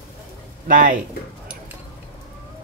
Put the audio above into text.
Đây.